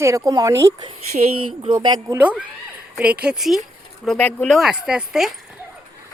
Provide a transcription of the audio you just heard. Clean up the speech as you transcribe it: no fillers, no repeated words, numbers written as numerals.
এরকম অনেক সেই গ্রো ব্যাগগুলো রেখেছি। গ্রো ব্যাগগুলো আস্তে আস্তে।